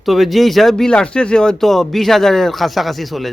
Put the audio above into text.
তবে যে হিসাবে বিল আসতেছে হয়তো 20,000-এর কাছাকাছি চলে।